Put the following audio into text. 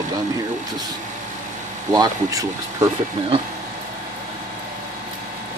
Done here with this block, which looks perfect now.